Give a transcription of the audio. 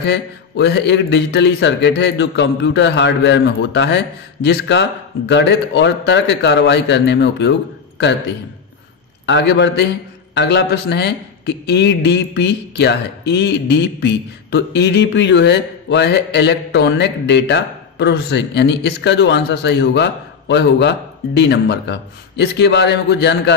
है वह एक डिजिटली सर्किट है जो कंप्यूटर हार्डवेयर में होता है, जिसका गणित और तर्क कार्रवाई करने में उपयोग करते हैं। आगे बढ़ते हैं, अगला प्रश्न है कि EDP क्या है। EDP, तो EDP जो है वह है electronic data processing, यानी इसका जो आंसर सही होगा वह होगा डी नंबर का। इसके बारे में कुछ जानकारी।